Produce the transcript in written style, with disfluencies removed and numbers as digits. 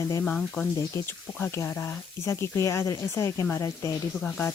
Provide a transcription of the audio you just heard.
내 마음껏 내게 축복하게 하라. 이삭이 그의 아들 에서에게 말할 때 리브가가